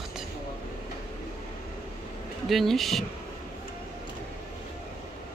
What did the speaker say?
De niche.